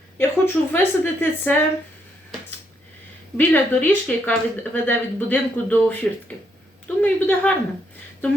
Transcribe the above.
Я хочу висадити це біля доріжки, яка веде від будинку до фіртки. Думаю, буде гарно. Тому